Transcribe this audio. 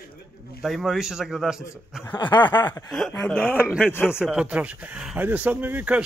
Da ima više za Gradačnicu. A da, neće da se potroši. Ajde sad mi vi kažete.